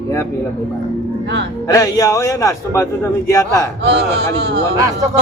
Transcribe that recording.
ત્યાં પેલા ભાઈ બહાર. હા. અરે અહીંયા આવો યાર, નાસ્તો બાસ્તો તમે જ્યાં હતા ખાલી જોવાના. નાસ્તો.